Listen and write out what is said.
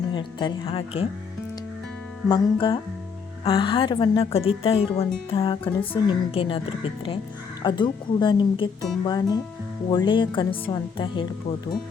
ಹೇಳ್ತಾರೆ. ಹಾಗೆ ಮಂಗ ಆಹಾರವನ್ನು ಕದೀತಾ ಇರುವಂತಹ ಕನಸು ನಿಮಗೇನಾದರೂ ಬಿದ್ದರೆ ಅದು ಕೂಡ ನಿಮಗೆ ತುಂಬಾ ಒಳ್ಳೆಯ ಕನಸು ಅಂತ ಹೇಳ್ಬೋದು.